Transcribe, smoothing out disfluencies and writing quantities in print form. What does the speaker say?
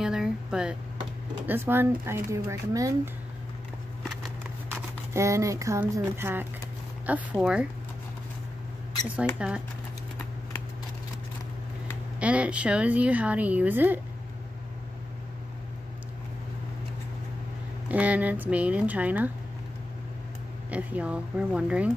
Other, but this one I do recommend. And it comes in a pack of 4, just like that. And it shows you how to use it. And it's made in China, if y'all were wondering.